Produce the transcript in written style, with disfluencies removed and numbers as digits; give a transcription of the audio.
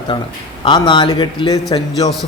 ആ നാലുകെട്ടിൽ cent Joseph.